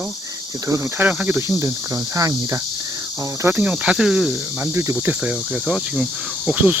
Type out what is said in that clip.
지금 동영상 촬영하기도 힘든 그런 상황입니다. 저 같은 경우 밭을 만들지 못했어요. 그래서 지금 옥수수